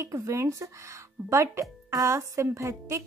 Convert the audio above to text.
Winds but a sympathetic.